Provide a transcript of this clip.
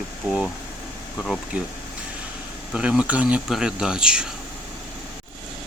По коробці перемикання передач.